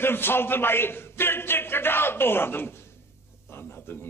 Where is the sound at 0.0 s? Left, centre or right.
Left.